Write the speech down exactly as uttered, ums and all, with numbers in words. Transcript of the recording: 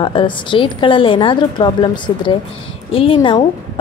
ಸ್ಟ್ರೀಟ್ಗಳಲ್ಲಿ ಏನಾದರೂ ಪ್ರಾಬ್ಲಮ್ಸ್ ಇದ್ದರೆ ಇಲ್ಲಿ ನಾವು.